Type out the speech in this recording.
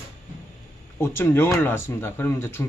5.0을 놨습니다. 그러면 이제